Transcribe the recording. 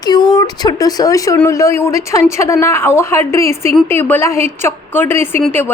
Cute छोटूसं सोनूलं एवढं छान छान ना. अहो, हा ड्रेसिंग टेबल आहे, चक्क ड्रेसिंग टेबल.